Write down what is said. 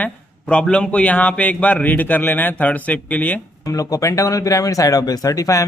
Problem को यहाँ पे एक बार रीड कर लेना है थर्ड स्टेप के लिए। हम लोग को pentagonal pyramid side of base 35।